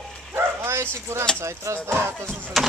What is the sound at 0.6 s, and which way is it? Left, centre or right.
Speech, right.